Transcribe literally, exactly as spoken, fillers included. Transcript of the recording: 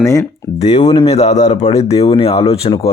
దేవుని మీద ఆధారపడి దేవుని ఆలోచన కొరకు.